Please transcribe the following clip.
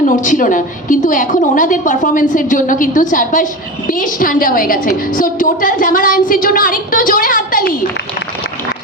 নড়ছিল না, কিন্তু এখন ওনাদের পারফরমেন্সের জন্য কিন্তু চারপাশ বেশ ঠান্ডা হয়ে গেছে। সো টোটাল জামার আইএনসির জন্য আরেকটু জোরে হাততালি।